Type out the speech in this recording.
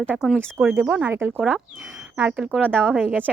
এখন মিক্স করে দেবো। নারকেল কোড়া দেওয়া হয়ে গেছে।